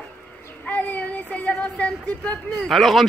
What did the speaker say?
Allez, on essaye d'avancer un petit peu plus. Alors.